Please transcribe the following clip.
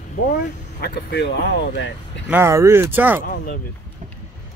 Boy, I could feel all that. Nah, real talk. All of it.